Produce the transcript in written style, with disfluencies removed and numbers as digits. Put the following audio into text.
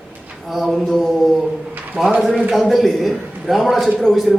ಆ ಒಂದು ಮಹಾರಾಜರ ಕಾಲದಲ್ಲಿ ಬ್ರಾಹ್ಮಣ ಕ್ಷೇತ್ರ ವೈಶ್ಯರು.